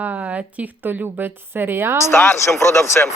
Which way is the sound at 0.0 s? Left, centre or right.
Right.